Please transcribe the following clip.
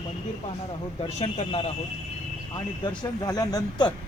मंदिर पाहणार आहोत, दर्शन करणार आहोत आणि दर्शन झाल्यानंतर.